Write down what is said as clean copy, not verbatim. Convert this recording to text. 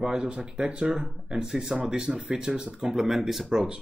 Hypervisors architecture and see some additional features that complement this approach.